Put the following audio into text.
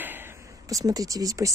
Посмотрите, весь бассейн.